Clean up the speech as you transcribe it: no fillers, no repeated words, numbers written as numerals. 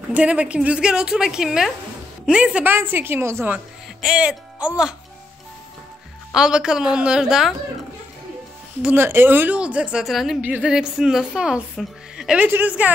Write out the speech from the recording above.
Dene bakayım. Rüzgar otur bakayım mı? Neyse ben çekeyim o zaman. Evet Allah. Al bakalım onları da. Bunlar öyle olacak zaten annem birden hepsini nasıl alsın? Evet Rüzgar.